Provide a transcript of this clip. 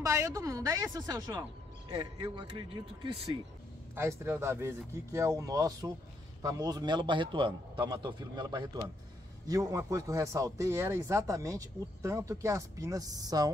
Samambaia do mundo. É isso, seu João? É, eu acredito que sim. A estrela da vez aqui, que é o nosso famoso melo barretoano, Thaumatophyllum melo barretoano. E uma coisa que eu ressaltei era exatamente o tanto que as pinas são.